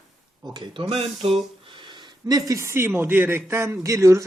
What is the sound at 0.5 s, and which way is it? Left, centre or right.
Speech, right.